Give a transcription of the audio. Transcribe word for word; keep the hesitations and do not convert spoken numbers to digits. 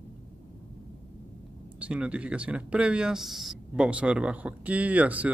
Sin notificaciones previas. Vamos a ver bajo aquí, accedo.